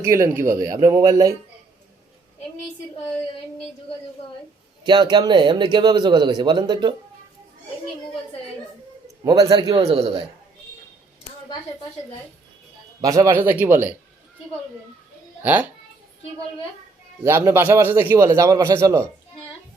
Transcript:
কি হলেন কিভাবে? আপনার মোবাইল নাই? এমনি ছিল, এমনি যোগাযোগ হয়। কেমনে এমনি কিভাবে যোগাযোগ হয়েছে বলেন তো একটু? এমনি মোবাইল ছাড়াই হয়। মোবাইল ছাড়া কিভাবে যোগাযোগ হয়? আমার বাসার পাশে যায়। বাসা বাসাতে কি বলে? কি বলবে? হ্যাঁ, কি বলবে? যে আপনি বাসা বাসাতে কি বলে যে আমার বাসায় চলো? হ্যাঁ।